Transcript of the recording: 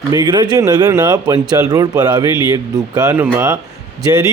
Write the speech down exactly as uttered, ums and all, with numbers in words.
મેઘરજ નગરના પંચાલ રોડ પર આવેલી એક દુકાનમાં ઝેરી.